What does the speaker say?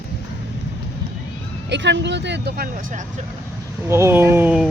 এখানগুলোতে দোকান বসে রাত্রেবেলা। ও।